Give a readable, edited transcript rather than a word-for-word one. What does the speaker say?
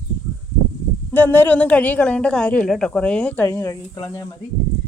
ഇതന്നേരം ഒന്നും കഴുകി കളയേണ്ട കാര്യമില്ല കേട്ടോ. കുറേ കഴിഞ്ഞ് കഴുകി കളഞ്ഞാൽ മതി.